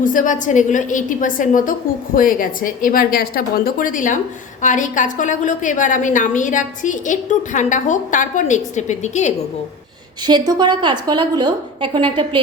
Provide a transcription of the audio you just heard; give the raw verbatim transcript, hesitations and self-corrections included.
বুঝতে পারছেন এগুলো এইটি পার্সেন্ট মতো কুক হয়ে গেছে। এবার গ্যাসটা বন্ধ করে দিলাম। আর এই কাঁচকলাগুলোকে এবার আমি নামিয়ে রাখছি, একটু ঠান্ডা হোক, তারপর নেক্সট স্টেপের দিকে এগোবো। সেদ্ধ করা কাঁচকলাগুলো এখন একটা প্লেট।